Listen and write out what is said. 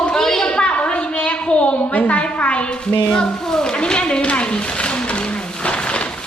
เออ ยังฝากไว้ให้อีแม่โคมไว้ใต้ไฟ แม่น อันนี้แม่นอันเดียวอยู่ไหนนี่ โคมอยู่ไหน?